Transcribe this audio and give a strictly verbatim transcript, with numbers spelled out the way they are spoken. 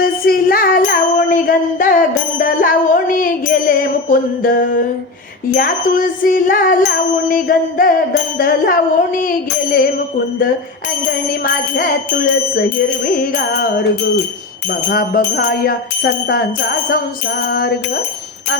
तुळशीला लावणी गंध, गंध लावणी गेले मुकुंद. या तुळशीला लावणी गंध, गंध लावणी गेले मुकुंद. अंगणी माझ्या तुळस हिरवी गार ग. बघा बघा या संतांचा संसार ग.